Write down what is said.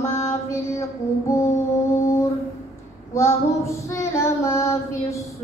Ma fil qubur wa hussila ma fis.